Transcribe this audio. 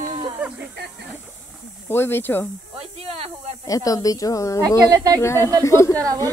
Uy, bicho. Hoy sí van a jugar. Estos bichos son Es que le están quitando el boxer a vos.